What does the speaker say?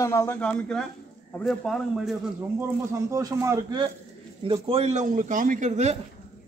அதனால தான் காமிக்கிறேன். அப்படியே பாருங்கள் my dear friends, ரொம்ப ரொம்ப சந்தோஷமாக இருக்குது இந்த கோயிலில் உங்களுக்கு காமிக்கிறது.